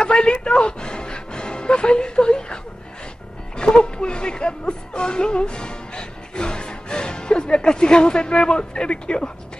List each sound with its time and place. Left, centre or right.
0.0 s music: left
3.5 s speech: left